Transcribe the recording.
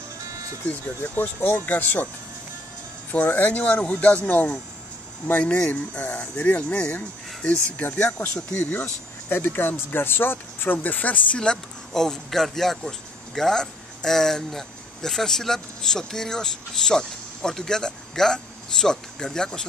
Sotiris Gardiakos or Garsot. For anyone who doesn't know my name, the real name is Gardiakos Sotirios. It becomes Garsot from the first syllable of Gardiakos, Gar, and the first syllable Sotirios, Sot. Altogether, Gar, Sot, Gardiakos.